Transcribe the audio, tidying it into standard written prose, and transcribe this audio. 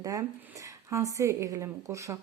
Hansı iqlim qurşaq?